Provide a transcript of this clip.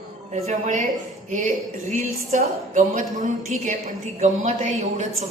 त्याच्यामुळे हे रील्सचं गंमत म्हणून ठीक आहे, पण ती गंमत आहे एवढंच.